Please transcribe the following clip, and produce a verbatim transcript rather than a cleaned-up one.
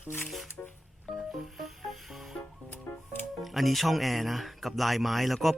อันนี้ช่องแอร์นะ กับลายไม้แล้วก็